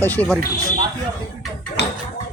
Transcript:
এসে বাড়ি ঢুকছে।